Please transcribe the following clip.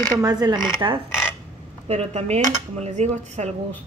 Poquito más de la mitad, pero también, como les digo, este es al gusto.